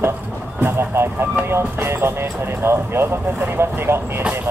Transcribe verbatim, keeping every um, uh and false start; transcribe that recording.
長さひゃくよんじゅうごメートルの両国吊り橋が見えています。